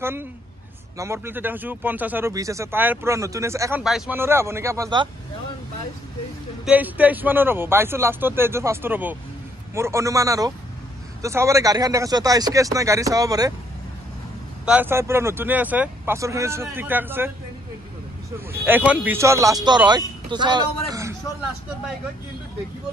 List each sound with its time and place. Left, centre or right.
0.0 s a woman's voice: centre
6.6 s speech: centre
14.7 s speech: centre
18.9 s speech: centre
20.9 s a sound: centre